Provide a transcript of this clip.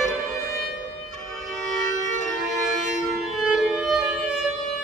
(no speech)